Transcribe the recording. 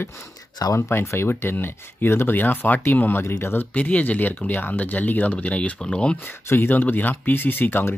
7.5 10. இது வந்து பார்த்திங்கன்னா 40 mm அக்ரிகேட், அதாவது பெரிய ஜல்லியாக இருக்க முடியாது, அந்த ஜல்லிக்கு தான் வந்து பார்த்திங்கன்னா யூஸ் பண்ணுவோம். ஸோ இது வந்து பார்த்திங்கன்னா பிசிசி காங்கிரீட்.